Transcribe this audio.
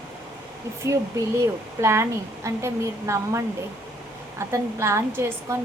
If you believe planning అంటే మీరు నమ్మండి, అతను ప్లాన్ చేసుకొని.